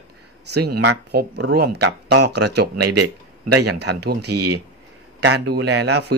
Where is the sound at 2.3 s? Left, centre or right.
Right.